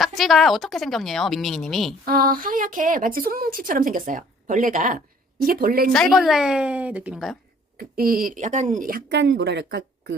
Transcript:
딱지가 어떻게 생겼네요, 밍밍이님이. 아, 하얗게 마치 솜뭉치처럼 생겼어요. 벌레가. 이게 벌레인지 쌀벌레 느낌인가요? 약간 뭐랄까.